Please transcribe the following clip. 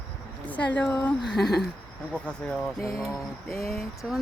샬롬. 행복하세요. 네, 샬롬. 네, 좋은.